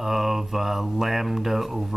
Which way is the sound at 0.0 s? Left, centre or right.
Centre.